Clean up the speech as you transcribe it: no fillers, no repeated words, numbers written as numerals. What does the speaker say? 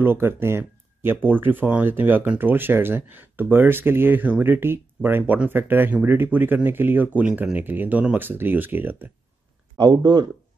लोग करते हैं या पोल्ट्री फार्म जितने भी आप कंट्रोल शेड्स हैं, तो बर्ड्स के लिए ह्यूमिडिटी बड़ा इंपॉर्टेंट फैक्टर है। ह्यूमिडिटी पूरी करने के लिए और कूलिंग करने के लिए, दोनों मकसद के लिए यूज़ किया जाता है। आउटडोर।